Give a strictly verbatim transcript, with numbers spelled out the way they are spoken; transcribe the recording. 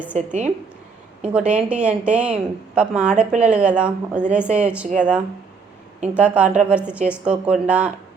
పరిస్థితి. ఇంకోటి ఏంటి అంటే పాపం ఆడపిల్లలు కదా, వదిలేసేయచ్చు కదా, ఇంకా కాంట్రవర్సీ చేసుకోకుండా.